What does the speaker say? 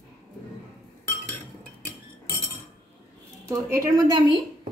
তো এটার মধ্যে আমি